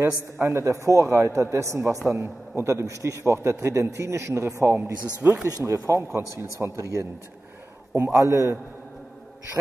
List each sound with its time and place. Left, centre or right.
0.0 s a man's voice: right
5.2 s speech: right
5.7 s speech: right
5.9 s a man's voice: right
8.1 s a man's voice: right